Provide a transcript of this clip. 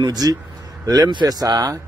Nou di, lè m fè sa a.